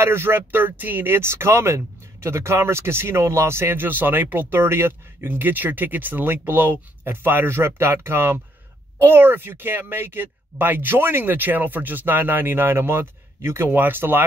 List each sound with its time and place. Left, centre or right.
0.0 s speech: right